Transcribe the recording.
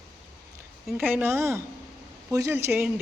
ఇంకైనా పూజలు చేయండి.